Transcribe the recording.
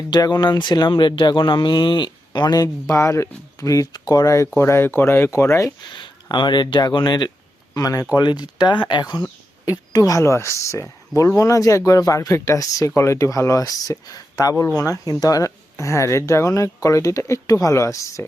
Dragon আনছিলাম, red dragon আমি অনেকবার ব্রিড করাই করাই করাই করাই আমার রেড ড্রাগনের মানে কোয়ালিটিটা এখন একটু ভালো আসছে। বলবো না যে একবারে পারফেক্ট আসছে, কোয়ালিটি ভালো আসছে তা বলবো না, কিন্তু হ্যাঁ, রেড ড্রাগনের কোয়ালিটিটা একটু ভালো আসছে।